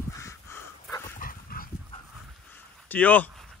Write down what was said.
Tio.